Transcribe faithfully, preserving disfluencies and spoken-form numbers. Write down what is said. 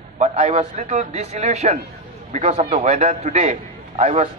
But I was little disillusioned because of the weather today. I was.